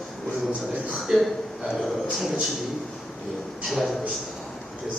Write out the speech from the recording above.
우리 논산에 크게 여러 삶의 질이 달라질 것이다. 그래서.